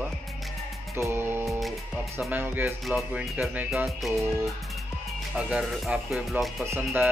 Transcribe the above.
तो अब समय हो गया इस ब्लॉग को एंड करने का। तो अगर आपको ये ब्लॉग पसंद आया।